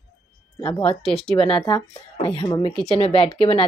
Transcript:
बहुत टेस्टी बना था। यहाँ मम्मी किचन में बैठ के बना।